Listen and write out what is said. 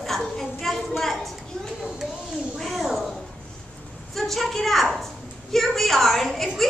And guess what? He will. So check it out. Here we are, and if we